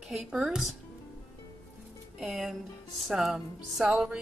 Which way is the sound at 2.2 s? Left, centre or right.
Centre.